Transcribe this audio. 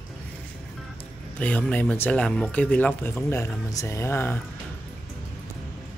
Thì hôm nay mình sẽ làm một cái vlog về vấn đề là mình sẽ.